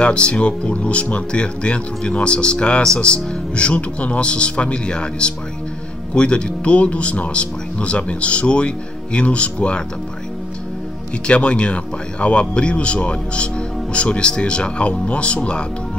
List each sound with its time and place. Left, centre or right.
0.0 s speech: left
11.2 s speech: left